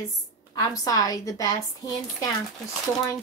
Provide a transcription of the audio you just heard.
I'm sorry, the best, hands down, for storing.